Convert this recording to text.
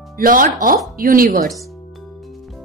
Lord of Universe.